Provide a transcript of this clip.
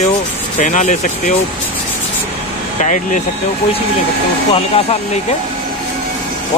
हो, पेना ले सकते हो, टाइट ले सकते हो, कोई सी भी ले सकते हो। उसको हल्का सा लेके।